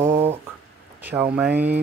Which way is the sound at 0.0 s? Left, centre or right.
Centre.